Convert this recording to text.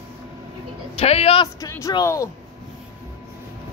Chaos Control!